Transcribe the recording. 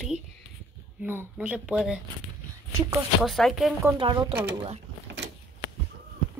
No, no se puede. Chicos, pues hay que encontrar otro lugar.